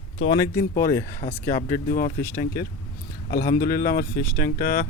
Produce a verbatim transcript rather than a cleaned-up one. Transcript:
তো অনেক দিন পরে আজকে আপডেট দিব আমার ফিশ ট্যাঙ্কের। আলহামদুলিল্লাহ, আমার ফিশ ট্যাঙ্কটা।